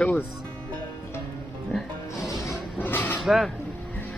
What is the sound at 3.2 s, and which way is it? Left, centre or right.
Speech, centre.